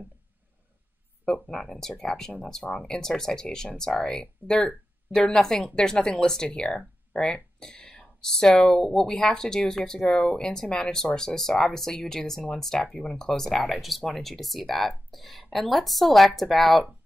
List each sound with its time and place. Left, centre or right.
1.2 s speech: centre